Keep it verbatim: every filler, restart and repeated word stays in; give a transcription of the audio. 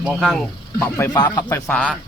มองข้างปรับไฟฟ้าพับไฟฟ้า